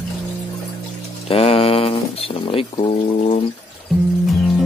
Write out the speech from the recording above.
Dah, assalamualaikum.